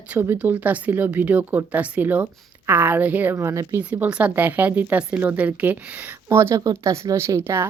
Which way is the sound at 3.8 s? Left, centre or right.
Centre.